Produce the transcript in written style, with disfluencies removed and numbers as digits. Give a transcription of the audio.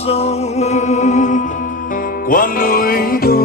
Sông qua núi.